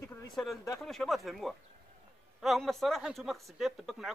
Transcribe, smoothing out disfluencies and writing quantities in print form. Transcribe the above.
ديك الرسالة للداخل باش يلاه تفهموها. راه هما الصراحة أنتم خص بدا يطبق معكم.